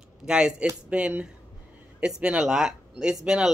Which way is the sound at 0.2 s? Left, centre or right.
Centre.